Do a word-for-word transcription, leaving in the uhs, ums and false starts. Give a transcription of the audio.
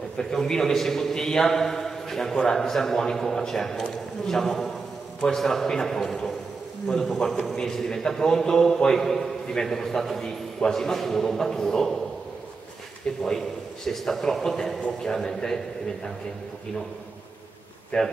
Perché un vino messo in bottiglia è ancora disarmonico, acerbo, diciamo, può essere appena pronto, poi dopo qualche mese diventa pronto, poi diventa uno stato di quasi maturo, maturo, e poi se sta troppo tempo chiaramente diventa anche un pochino, perde.